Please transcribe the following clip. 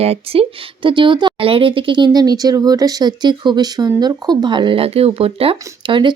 যাচ্ছি। তো যেহেতু গ্যালারি থেকে কিন্তু নিচের ভিউটা সত্যি খুবই সুন্দর, খুব ভালো লাগে উপরটা, কারণ এটা।